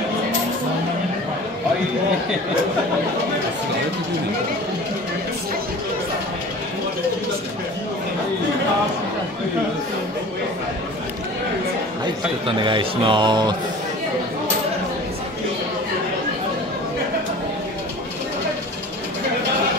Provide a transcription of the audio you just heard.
はい、一つお願いします。